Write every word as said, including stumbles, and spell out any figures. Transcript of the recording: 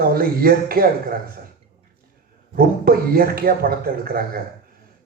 இயற்கையாக எடுக்கிறாங்க சார். ரொம்ப இயற்கையாக படத்தை எடுக்கிறாங்க.